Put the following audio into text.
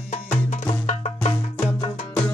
(no speech)